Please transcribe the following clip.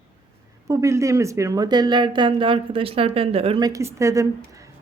Bu bildiğimiz bir modellerden de arkadaşlar, ben de örmek istedim.